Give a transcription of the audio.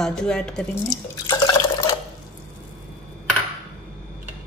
काजू ऐड करेंगे।